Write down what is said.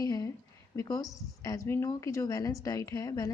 हैं, because as we know कि जो बैलेंस डाइट है, बैलेंस।